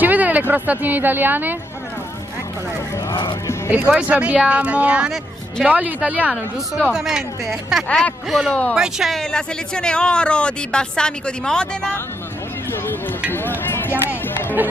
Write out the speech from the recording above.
Ci vedete le crostatine italiane? Come no, eccole. E poi abbiamo l'olio italiano, giusto? Assolutamente. Eccolo. Poi c'è la selezione oro di balsamico di Modena. Ovviamente.